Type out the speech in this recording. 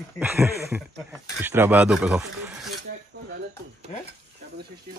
Os trabalhador, pessoal.